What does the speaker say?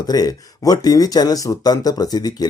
पत्रे व TV channels वृत्तांत प्रसिद्धी केले.